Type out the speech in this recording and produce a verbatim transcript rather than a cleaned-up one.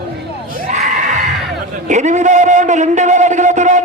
ఎనిమిదవ రౌండ్ రెండు వేల అడుగుల దూరాన్ని.